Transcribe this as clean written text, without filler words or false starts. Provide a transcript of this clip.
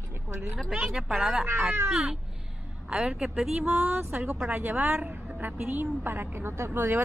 Como le di una pequeña parada aquí. A ver qué pedimos, algo para llevar rapidín para que no nos lleve.